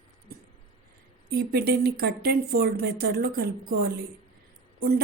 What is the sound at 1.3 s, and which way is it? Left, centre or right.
A woman's voice, right.